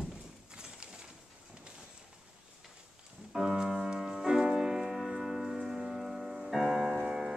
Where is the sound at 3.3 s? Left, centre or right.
Centre.